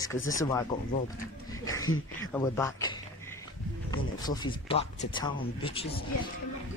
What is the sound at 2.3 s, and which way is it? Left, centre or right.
Speech, centre.